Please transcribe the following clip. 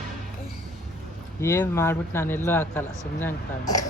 ಏನು ಮಾಡ್ಬಿಟ್ಟು ನಾನೆಲ್ಲೂ ಹಾಕಲ್ಲ, ಸುಮ್ಮನೆ ಅಂತ.